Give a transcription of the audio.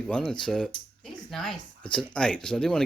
One. This is nice. It's an 8, so I didn't want to.